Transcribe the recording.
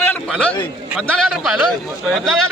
రూపాయలు, 14,000 రూపాయలు, 14,000.